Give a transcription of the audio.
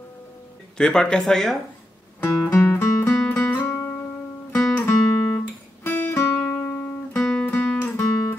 तो ये पार्ट कैसा गया?